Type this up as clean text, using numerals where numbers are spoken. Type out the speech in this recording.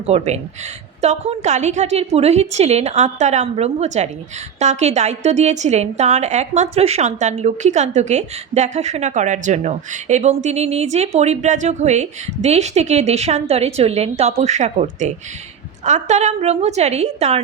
করবেন। তখন কালীঘাটের পুরোহিত ছিলেন আত্মারাম ব্রহ্মচারী। তাকে দায়িত্ব দিয়েছিলেন তাঁর একমাত্র সন্তান লক্ষ্মীকান্তকে দেখাশোনা করার জন্য, এবং তিনি নিজে পরিব্রাজক হয়ে দেশ থেকে দেশান্তরে চললেন তপস্যা করতে। আত্মারাম ব্রহ্মচারী তাঁর